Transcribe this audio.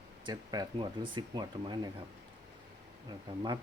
7-8 งวดหรือ 10 งวดประมาณนี้ครับ แล้วก็มา